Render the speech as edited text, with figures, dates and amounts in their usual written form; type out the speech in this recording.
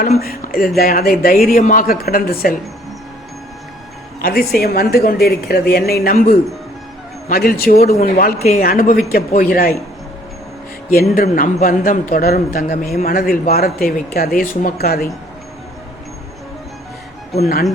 அதை தைரியமாக கடந்து செல். அதிசயம் வந்து கொண்டிருக்கிறது. என்னை நம்பு. மகிழ்ச்சியோடு உன் வாழ்க்கையை அனுபவிக்கப் போகிறாய். என்றும் நம் பந்தம் தொடரும் தங்கமே. மனதில் பாரத்தை வைக்காதே, சுமக்காதே. உன் அன்பு.